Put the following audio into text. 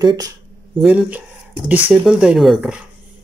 Will disable the inverter.